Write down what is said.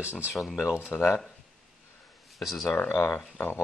Distance from the middle to that. This is our, oh,